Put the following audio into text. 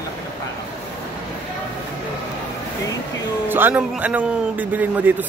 Thank you. So anong bibilin mo dito?